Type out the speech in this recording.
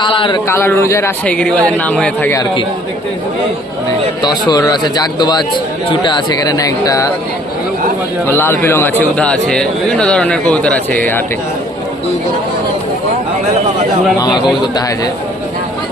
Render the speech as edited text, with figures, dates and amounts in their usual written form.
Colour colour অনুযায়ী রাজশাহী গিরিবাজের নাম হয়ে থাকে আর কি। মানে তসর আছে, জাগদোবাজ চুটা আছে, এখানে ন্যাংটা, লাল পিলং আছে, উধা আছে, বিভিন্ন ধরনের কবুতর আছে এই হাটে। মামা কবুতর দেখা যায়।